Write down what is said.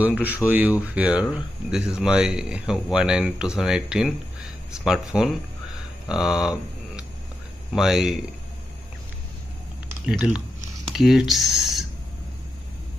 Going to show you here. This is my Y9 2018 smartphone. My little kids.